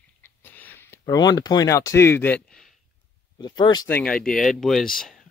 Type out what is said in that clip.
But I wanted to point out too that the first thing I did was